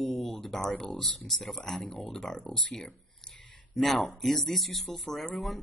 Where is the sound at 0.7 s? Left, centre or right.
Centre.